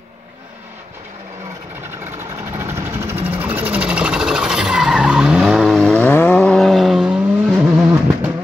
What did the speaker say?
(no speech)